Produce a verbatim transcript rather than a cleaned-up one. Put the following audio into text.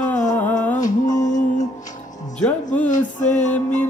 हूँ जब से।